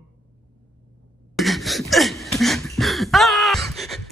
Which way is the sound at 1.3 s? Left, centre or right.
Centre.